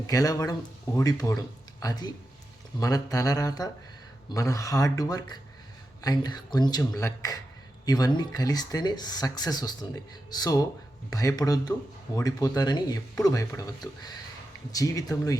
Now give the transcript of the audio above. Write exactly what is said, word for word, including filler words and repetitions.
గెలవడం, ఓడిపోవడం అది మన తలరాత, మన hard work and కొంచెం లక్, ఇవన్నీ కలిస్తేనే సక్సెస్ వస్తుంది. సో భయపడొద్దు, ఓడిపోతారని ఎప్పుడు భయపడవద్దు జీవితంలో.